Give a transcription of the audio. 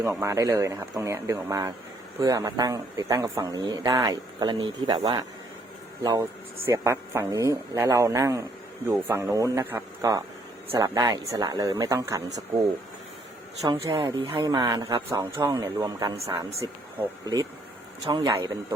ออกมาได้เลยนะครับ ตรงนี้ดึงออกมาเพื่อมาตั้งติดตั้งกับฝั่งนี้ได้ กรณีที่แบบว่า เราเสียบปลั๊กฝั่งนี้และเรานั่งอยู่ฝั่งนู้นนะครับ ก็สลับได้อิสระเลยไม่ต้องขันสกรู ช่องแช่ที่ให้มานะครับ2ช่องเนี่ยรวมกัน 36 ลิตร ช่องใหญ่เป็น